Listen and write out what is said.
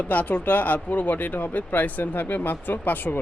আপনার আঁচলটা আর পুরো বডিটা হবে, প্রাইস সেম থাকবে মাত্র 500 করে।